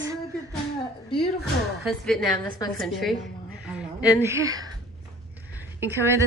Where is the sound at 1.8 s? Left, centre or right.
Centre.